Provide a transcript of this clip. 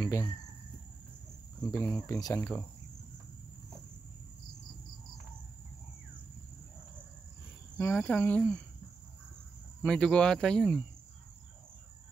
Kambing. Kambing ng pinsan ko. Ang atang yun. May dugo ata yun eh.